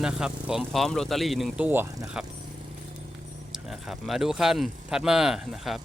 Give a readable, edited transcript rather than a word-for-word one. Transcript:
นะครับผมพร้อมโรตารี่1ตัวนะครับ มาดูคันถัดมานะครับ